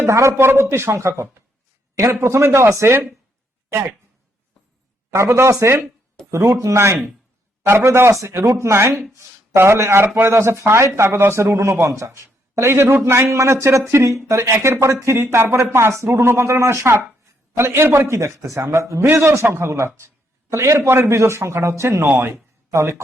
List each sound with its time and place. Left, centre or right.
0.0 s speech: right
5.1 s speech: right
22.7 s speech: right